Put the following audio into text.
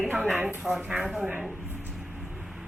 เท่านั้นชอช้างเท่านั้น